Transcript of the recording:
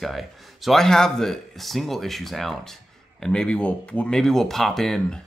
Guy. So I have the single issues out, and maybe we'll pop in.